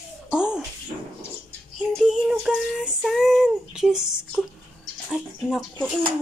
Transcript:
Oh! Hindi hinugasan! Diyos ko. Ay, naku.